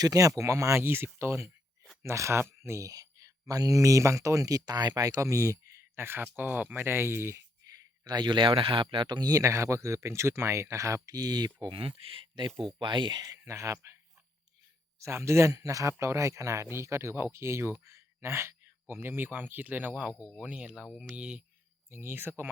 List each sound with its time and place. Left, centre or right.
0.0 s speech: right
2.9 s speech: right
5.2 s speech: right
7.6 s a sound: right
9.0 s speech: right
9.3 s speech: right
12.9 s speech: right
13.5 s speech: right; by 21.4 s centre
21.8 s speech: right